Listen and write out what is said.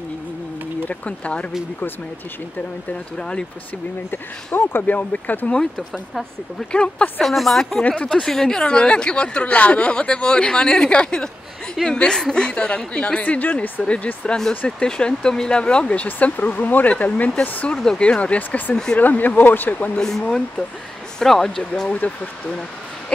Raccontarvi di cosmetici interamente naturali, possibilmente. Comunque abbiamo beccato un momento fantastico perché non passa una macchina, è tutto silenzioso. Io non ho neanche controllato, potevo rimanere, capito, investita tranquillamente. In questi giorni sto registrando 700.000 vlog e c'è sempre un rumore talmente assurdo che io non riesco a sentire la mia voce quando li monto, però oggi abbiamo avuto fortuna. E